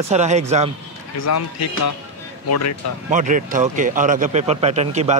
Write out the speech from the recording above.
कैसा रहा exam? Exam ठीक था, मॉडरेट था। मॉडरेट था, ओके। और अगर पेपर पैटर्न की बात